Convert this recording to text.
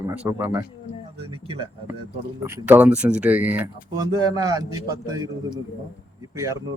சூப்பர்ண்ணே. அது நிக்கல, அது தொடர்ந்து தொடர்ந்து செஞ்சுட்டே இருக்கீங்க. அப்போ வந்து என்ன 5, 10, 20ன்னு இருக்கும். இப்போ 200.